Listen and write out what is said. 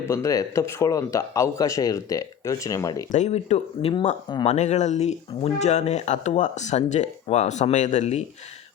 ಬಂದರೆ ತಪ್ಪಿಸ್ಕೊಳ್ಳೋವಂಥ ಅವಕಾಶ ಇರುತ್ತೆ. ಯೋಚನೆ ಮಾಡಿ. ದಯವಿಟ್ಟು ನಿಮ್ಮ ಮನೆಗಳಲ್ಲಿ ಮುಂಜಾನೆ ಅಥವಾ ಸಂಜೆ ಸಮಯದಲ್ಲಿ.